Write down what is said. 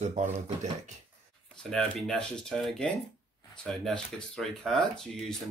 The bottom of the deck. So now it'd be Nash's turn again. So Nash gets 3 cards. You use them.